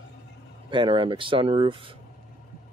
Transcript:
Panoramic sunroof.